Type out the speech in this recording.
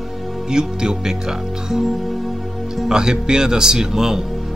e o teu pecado. Arrependa-se, irmão.